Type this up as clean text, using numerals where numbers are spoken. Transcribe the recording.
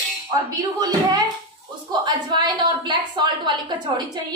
और बीरू बोली है उसको अजवाइन और ब्लैक सॉल्ट वाली कचौड़ी चाहिए।